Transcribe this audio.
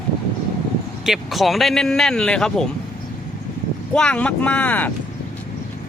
เก็บของได้แน่น ๆ เลยครับผม กว้างมาก ๆ